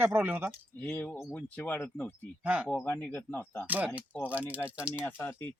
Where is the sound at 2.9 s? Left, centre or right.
Left.